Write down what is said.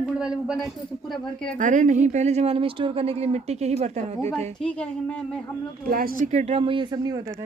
गुड़ वाले वो बना के उसमें पूरा भर के रख। अरे नहीं, पहले जमाने में स्टोर करने के लिए मिट्टी के ही बर्तन होते थे। ठीक है, लेकिन मैं हम लोग प्लास्टिक के ड्रम ये सब नहीं होता था।